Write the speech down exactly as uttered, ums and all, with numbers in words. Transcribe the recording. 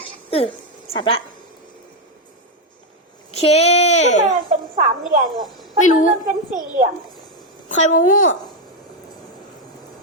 อือสับละโอเค ทำไมมันเป็นสามเหลี่ยมเนี่ย ไม่รู้ ทำไมมันเป็นสี่เหลี่ยม ใครมาหู้